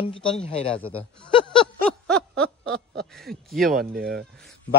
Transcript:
तन्की तन्की खाइरहेछ त। के भन्ने हो।